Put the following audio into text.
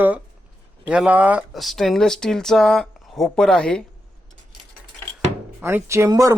ह्याला स्टेनलेस स्टीलचा होपर आहे आणि चेंबर.